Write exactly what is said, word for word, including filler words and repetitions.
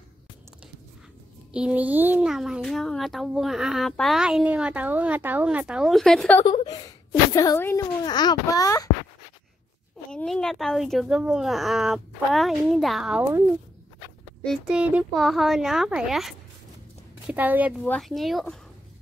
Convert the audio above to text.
Ini namanya nggak tahu bunga apa. Ini nggak tahu, nggak tahu, nggak tahu, nggak tahu, nggak tahu ini bunga apa. Ini nggak tahu juga bunga apa. Ini daun. Itu ini pohon apa ya? Kita lihat buahnya yuk.